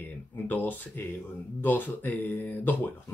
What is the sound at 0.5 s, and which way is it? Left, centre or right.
Speech, left.